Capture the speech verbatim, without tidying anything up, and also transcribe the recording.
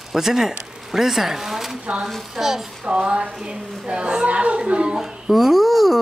What's in it? What is that? John Johnson star in the national. Ooh.